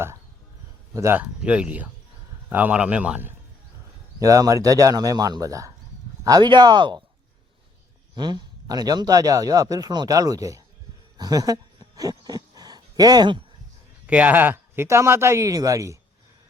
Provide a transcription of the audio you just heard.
બધા જોઈ લ્યો, આ અમારા મહેમાન, જો આ અમારી ધજાના મહેમાન બધા આવી જાઓ. અને જમતા જાઓ. જો આ પીરસણું ચાલુ છે. કેમ કે આ સીતા માતાજીની વાડી.